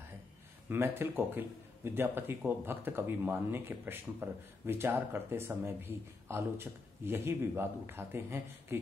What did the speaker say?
है। मैथिल कोकिल विद्यापति को भक्त कवि मानने के प्रश्न पर विचार करते समय भी आलोचक यही विवाद उठाते हैं कि।